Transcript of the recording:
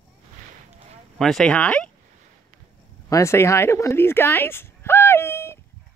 Want to say hi? Want to say hi to one of these guys? Hi!